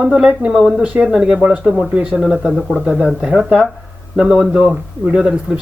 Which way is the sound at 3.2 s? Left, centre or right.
Centre.